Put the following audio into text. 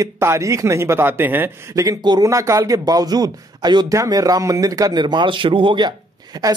तारीख नहीं बताते हैं, लेकिन कोरोना काल के बावजूद अयोध्या में राम मंदिर का निर्माण शुरू हो गया।